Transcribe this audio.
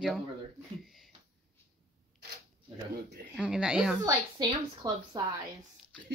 Over there. Okay. Ang ina This is like Sam's Club size.